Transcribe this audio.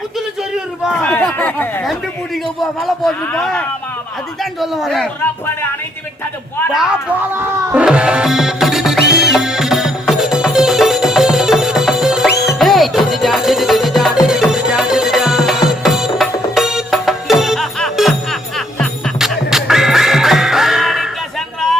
புத்துல சொல்லி இருப்பான், நண்டு பூட்டிங்க வலை போட்டிருப்பான். அதுதான் சொல்ல வரேன். புறப்பாடு அணைந்து விட்டது, போடா. வா போலாம். ஏய், ஜிஜிஜா, ஜிஜிஜா, ஜிஜிஜா, ஜிஜிஜா. கொள்ளையடிக்க சென்றார்.